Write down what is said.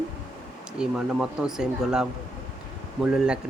ఈ మండ మొత్తం సేమ్ గులాబ్ ముళ్ళు లెక్క.